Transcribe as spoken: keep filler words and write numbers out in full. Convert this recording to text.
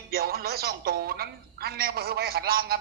เดียวมันเลยสองตัวนั้นอันแน่บ่คือไว้ขัดล่างครับ.